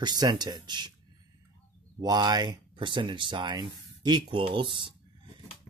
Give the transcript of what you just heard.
Percentage, Y percentage sign equals.